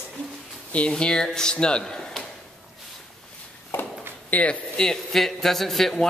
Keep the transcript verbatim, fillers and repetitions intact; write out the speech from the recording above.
In here, snug. If it fit, doesn't fit one.